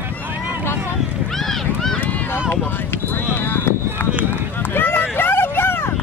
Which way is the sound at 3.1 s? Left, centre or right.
Left.